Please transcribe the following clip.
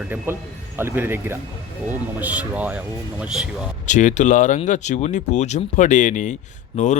Temple Alipiri దగ్గర. ఓం నమ శివాయ, ఓం నమ శివాయ. చేతులారంగా శివుని పూజింపడేని నోరు.